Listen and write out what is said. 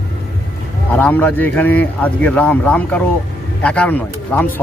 আর আমরা যে এখানে আজকে রাম কারো একার নয়, রাম।